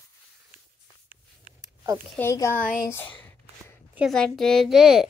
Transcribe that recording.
Okay, guys, because I did it.